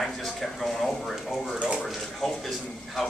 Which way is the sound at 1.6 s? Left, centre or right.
Centre.